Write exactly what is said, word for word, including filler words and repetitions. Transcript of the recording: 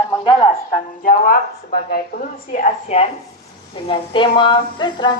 Menggalas tanggungjawab sebagai pengerusi ASEAN dengan tema.